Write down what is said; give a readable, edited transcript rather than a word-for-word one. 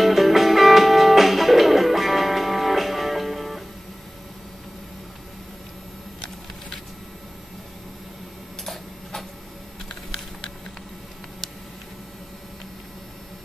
(no speech)